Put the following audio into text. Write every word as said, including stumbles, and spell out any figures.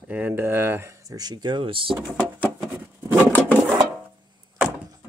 And uh, there she goes.